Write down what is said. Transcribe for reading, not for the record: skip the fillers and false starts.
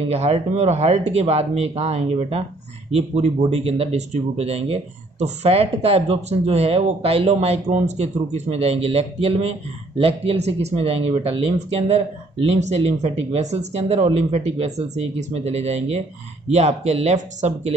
Heart में, और heart के बाद में ये कहाँ आएंगे बेटा, ये पूरी बॉडी के अंदर डिस्ट्रीब्यूट हो जाएंगे। तो फैट का एब्जॉर्प्शन जो है वो काइलोमाइक्रोन्स के थ्रू किस में जाएंगे, लैक्टियल में, लैक्टियल से किस में जाएंगे बेटा, लिम्फ के अंदर, लिम्फ से लिम्फेटिक वेसल्स के अंदर, और लिम्फेटिक वेसल से ये किस में चले जाएंगे, ये आपके लेफ्ट सब।